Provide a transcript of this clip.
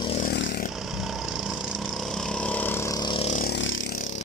(no speech)